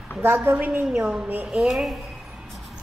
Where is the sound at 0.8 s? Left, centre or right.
Centre.